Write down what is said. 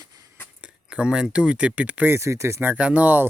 Коментуйте, підписуйтесь на канал.